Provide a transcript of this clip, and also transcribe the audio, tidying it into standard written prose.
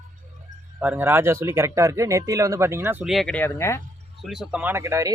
பாருங்க, ராஜா சுழி கரெக்டாக இருக்குது. நெத்தியில் வந்து பார்த்தீங்கன்னா சுழியே கிடையாதுங்க. சுழி சுத்தமான கிடாரி.